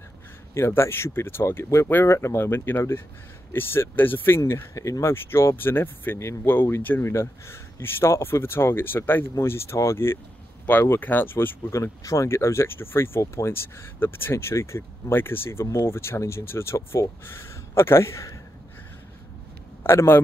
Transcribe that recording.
You know, that should be the target. Where we're at the moment, you know, there's a thing in most jobs and everything in world in general, you know, you start off with a target. So David Moyes' target, by all accounts, was we're going to try and get those extra 3-4 points that potentially could make us even more of a challenge into the top four. Okay. At the moment,